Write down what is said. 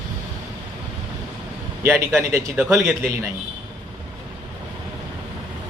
या ठिकाणी त्याची दखल घेतलेली नाही.